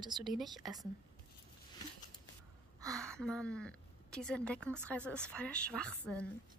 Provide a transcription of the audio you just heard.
Solltest du die nicht essen. Oh Mann, diese Entdeckungsreise ist voll der Schwachsinn.